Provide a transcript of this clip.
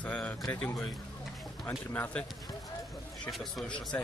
Kretingoj antri metai. Šiaip esu iš Raseinių.